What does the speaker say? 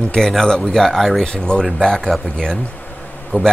Okay, now that we got iRacing loaded back up again, go back.